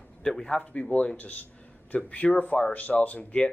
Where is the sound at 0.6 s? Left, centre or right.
Left.